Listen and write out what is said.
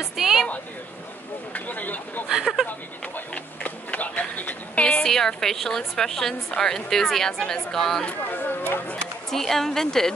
Steam? You see our facial expressions? Our enthusiasm is gone. DM Vintage.